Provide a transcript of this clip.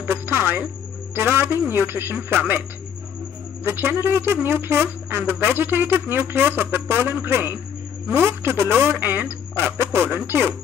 The style, deriving nutrition from it. The generative nucleus and the vegetative nucleus of the pollen grain move to the lower end of the pollen tube.